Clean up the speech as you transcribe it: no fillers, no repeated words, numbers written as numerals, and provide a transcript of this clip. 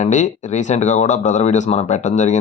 అండి. రీసెంట్గా కూడా బ్రదర్ వీడియోస్ మనం పెట్టడం జరిగింది.